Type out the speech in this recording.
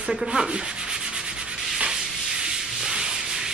Second hand.